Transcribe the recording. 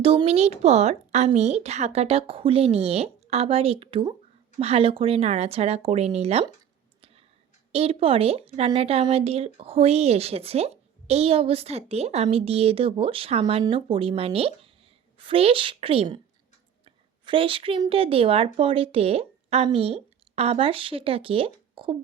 2 minute পর আমি ঢাকাটা খুলে নিয়ে আবার একটু ভালো করে নাড়াচাড়া করে নিলাম। এরপরে রান্নাটা আমাদের হয়েই এসেছে। এই অবস্থাতে আমি দিয়ে দেবো সামান্য পরিমাণে fresh cream. Fresh ক্রিমটা দেওয়ার পরেতে আমি আবার সেটাকে খুব